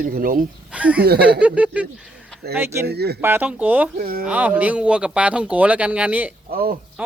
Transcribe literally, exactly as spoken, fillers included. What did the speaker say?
กินขนม ให้กินปลาท่องโก เอาเลี้ยงวัวกับปลาท่องโกแล้วกันงานนี้ เอา เอา